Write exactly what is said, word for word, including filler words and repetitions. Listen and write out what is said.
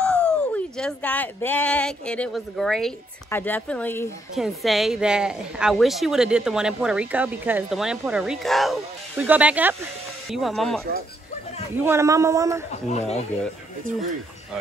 We just got back and it was great. I definitely can say that I wish he would have did the one in Puerto Rico, because the one in Puerto Rico, we go back up. You want mama? You want a mama, mama? No, I'm good. It's free.